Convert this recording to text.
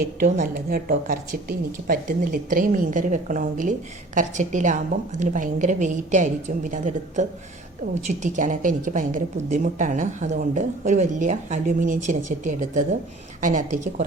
ഏറ്റവും നല്ലത് കേട്ടോ. കറിച്ചട്ടി എനിക്ക് പറ്റുന്നില്ല. ഇത്രയും മീൻകറി വെക്കണമെങ്കിൽ കറിച്ചട്ടിയിലാകുമ്പം അതിന് ഭയങ്കര വെയിറ്റ് ആയിരിക്കും. പിന്നെ അതെടുത്ത് ചുറ്റിക്കാനൊക്കെ എനിക്ക് ഭയങ്കര ബുദ്ധിമുട്ടാണ്. അതുകൊണ്ട് ഒരു വലിയ അലൂമിനിയം ചീനച്ചട്ടി എടുത്തത്. അതിനകത്തേക്ക്.